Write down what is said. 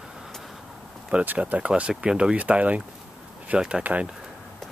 But it's got that classic BMW styling, if you like that kind.